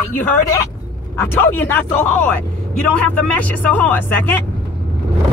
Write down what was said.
You heard that? I told you not so hard. You don't have to mash it so hard. Second.